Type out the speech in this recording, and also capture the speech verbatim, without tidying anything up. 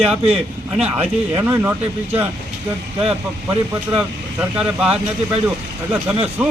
આપી અને હજી એનું નોટિફિકેશન કે પરિપત્ર સરકારે બહાર નથી પાડ્યું. એટલે તમે શું?